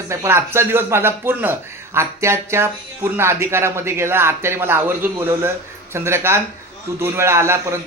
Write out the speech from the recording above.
नाही. पण आजचा दिवस माझा पूर्ण आत्याच्या पूर्ण अधिकारामध्ये गेला. आत्याने मला आवर्जून बोलवलं, चंद्रकांत तू दोन वेळा आला, परंतु.